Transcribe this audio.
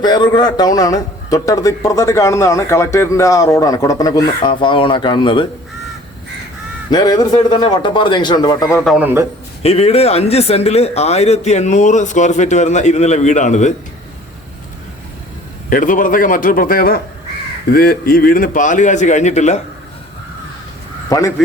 Peroorkada town ആണ്. തൊട്ടടുത്ത് ഇപ്പുറത്തായിട്ട് കാണുന്നതാണ് കളക്ടറേറ്റിന്റെ ആ റോഡാണ്, കുടപ്പനക്കുന്ന് ആ ഭാഗമാണ് ആ കാണുന്നത്. നേരെ എതിർ സൈഡിൽ തന്നെ വട്ടപ്പാറ ജംഗ്ഷൻ ഉണ്ട്, വട്ടപ്പാറ ടൗൺ ഉണ്ട്. ഈ വീട് 5 സെന്റിൽ 1800 സ്ക്വയർ ഫീറ്റ് വരുന്ന ഇരുനില വീടാണിത്. എടുത്തു പുറത്തൊക്കെ മറ്റൊരു പ്രത്യേകത, ഇത് ഈ വീടിന് പാല് കാച്ചി കഴിഞ്ഞിട്ടില്ല, പണി.